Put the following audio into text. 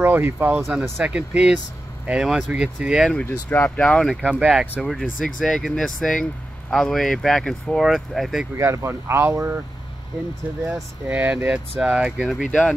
He follows on the second piece, and then once we get to the end, we just drop down and come back. So we're just zigzagging this thing all the way back and forth. I think we got about an hour into this, and it's going to be done.